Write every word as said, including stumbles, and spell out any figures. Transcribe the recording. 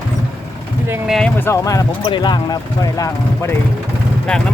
ที่เล็งแน่ยังมือเศร้ามานะผมบ่ได้ล้างนะครับบ่ได้ล้างบ่ได้ ล้างน้ำ